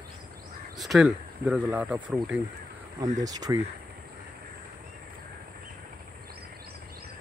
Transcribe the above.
Still, there is a lot of fruiting on this tree.